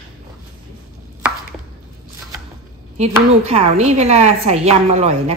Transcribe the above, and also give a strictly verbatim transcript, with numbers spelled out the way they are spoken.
เห็ดหูหนูขาวนี่เวลาใส่ยำอร่อยนะ